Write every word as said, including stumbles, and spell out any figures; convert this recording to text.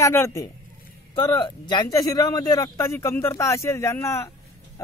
आढळते. तर ज्यांच्या शरीरामध्ये रक्ताची कमतरता असेल, ज्यांना.